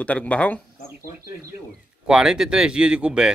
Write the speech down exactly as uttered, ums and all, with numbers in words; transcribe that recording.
Botaram com barrão? Tá com quarenta e três dias hoje. quarenta e três dias de coberto.